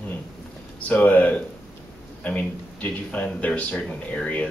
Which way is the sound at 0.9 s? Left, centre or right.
Left.